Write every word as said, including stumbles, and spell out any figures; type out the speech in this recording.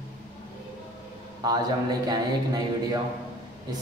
आज हम लेके आए हैं एक नई वीडियो। इस।